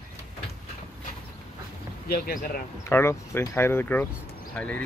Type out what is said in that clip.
Carlos, say hi to the girls. Hi, ladies.